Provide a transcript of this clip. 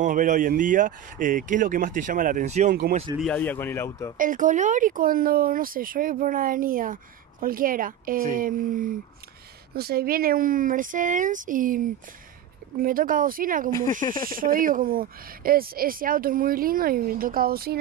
Ver hoy en día. ¿Qué es lo que más te llama la atención? ¿Cómo es el día a día con el auto? El color y cuando, no sé, yo voy por una avenida cualquiera, no sé, viene un Mercedes y me toca bocina, como yo digo, como ese auto es muy lindo y me toca bocina.